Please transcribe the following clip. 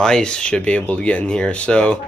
Mice should be able to get in here. So.